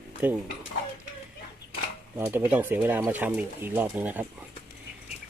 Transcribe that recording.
ซึ่ง เราจะไม่ต้องเสียเวลามาชำอีกรอบหนึ่งนะครับ